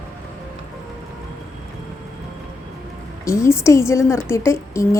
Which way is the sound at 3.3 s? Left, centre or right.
Centre.